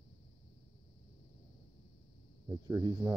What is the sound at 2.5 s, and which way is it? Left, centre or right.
Speech, centre.